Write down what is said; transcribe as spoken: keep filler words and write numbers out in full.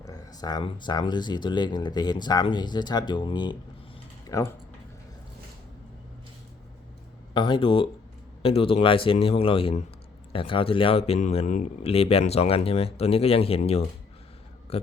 สามสามหรือสี่ตัวเลขนี่แหละแต่เห็นสามอยู่ชัดๆอยู่มี เอา เอาให้ดูให้ดูตรงลายเซ็นนี้พวกเราเห็นแต่คราวที่แล้วเป็นเหมือนเลแบนสองอันใช่ไหมตอนนี้ก็ยังเห็นอยู่ ก็